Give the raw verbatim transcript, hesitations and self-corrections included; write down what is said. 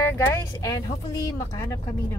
Guys, and hopefully makahanap kami ng